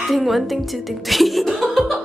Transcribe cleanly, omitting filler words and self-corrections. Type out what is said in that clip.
Thing 1, thing 2, thing 3.